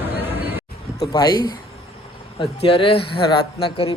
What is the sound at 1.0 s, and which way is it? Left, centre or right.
A man's voice, centre.